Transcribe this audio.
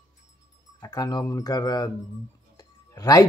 अखन हम उनकर राइट।